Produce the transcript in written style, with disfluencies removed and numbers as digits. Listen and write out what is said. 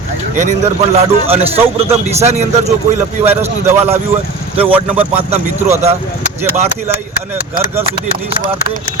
એની અંદર પણ લાડુ અને સૌ પ્રથમ ડીસાની અંદર જો કોઈ લપી વાયરસની દવા લાવી હોય તો એ વોર્ડ નંબર 5ના મિત્રો હતા, જે બહારથી લાવી અને ઘર ઘર સુધી નિસ્વાર્થે.